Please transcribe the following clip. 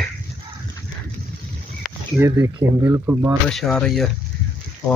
ये देखिए, बिल्कुल बारिश आ रही है।